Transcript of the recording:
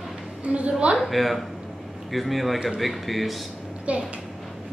Another one? Yeah. Give me like a big piece. Take.